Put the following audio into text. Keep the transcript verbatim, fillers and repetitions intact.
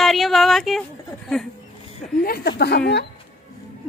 आ रही है बाबा के। मैं तो बाबा।